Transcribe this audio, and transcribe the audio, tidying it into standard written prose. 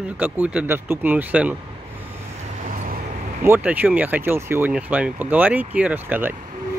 За какую-то доступную цену. Вот о чем я хотел сегодня с вами поговорить и рассказать.